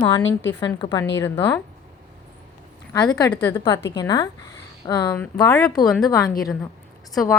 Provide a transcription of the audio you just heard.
Morning டிஃபனுக்கு பண்ணியிருந்தோம். அதுக்கு அடுத்தது பார்த்திங்கன்னா வாழைப்பூ வந்து வாங்கியிருந்தோம். ஸோ.